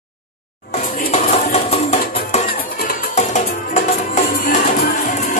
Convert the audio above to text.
(no speech)